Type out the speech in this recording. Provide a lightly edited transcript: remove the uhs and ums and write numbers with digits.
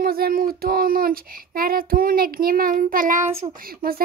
Możemy utonąć. Na ratunek, nie mamy balansu. Możemy.